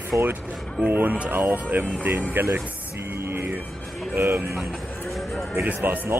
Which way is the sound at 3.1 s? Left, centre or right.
Right.